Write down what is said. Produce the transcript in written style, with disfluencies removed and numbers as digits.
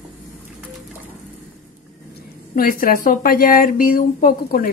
Nuestra sopa ya ha hervido un poco con el